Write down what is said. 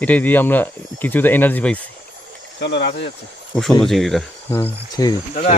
এটাই দিয়ে আমরা কিছুটা এনার্জি পাইছি। চলো, রাত হয়ে যাচ্ছে। খুব সুন্দর চিংড়িটা। হ্যাঁ, ছেড়ে দিই। দাদা।